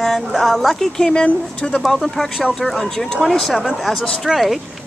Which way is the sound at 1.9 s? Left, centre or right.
Centre.